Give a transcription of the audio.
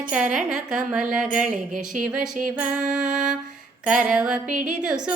ಚರಣ ಕಮಲಗಳಿಗೆ ಶಿವ ಶಿವ ಕರವ ಪಿಡಿದು.